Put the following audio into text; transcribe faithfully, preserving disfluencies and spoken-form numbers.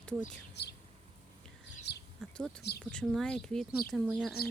Тут. А тут починає квітнути моя.